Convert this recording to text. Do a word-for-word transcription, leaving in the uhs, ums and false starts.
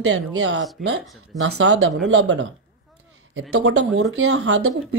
ගේ ආත්ම නසා දමනු ලබනවා. එතකොට මූර්ඛයා හදපු.